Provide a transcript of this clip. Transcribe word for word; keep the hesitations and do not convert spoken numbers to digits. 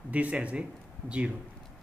this as a zero.